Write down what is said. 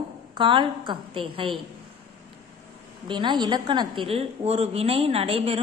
கால் கஹ்தே high. அப்படின்னா இலக்கணத்தில் ஒரு வினை நடைபெறும்.